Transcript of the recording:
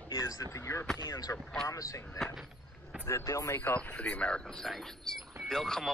Is that the Europeans are promising them that they'll make up for the American sanctions. They'll come up.